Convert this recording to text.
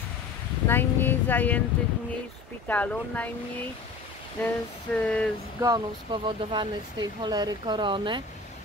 Najmniej zajętych miejsc w szpitalu, najmniej zgonów spowodowanych z tej cholery korony.